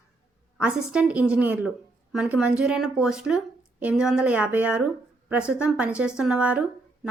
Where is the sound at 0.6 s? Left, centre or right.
Centre.